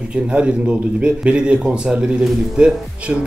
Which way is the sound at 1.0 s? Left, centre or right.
Centre.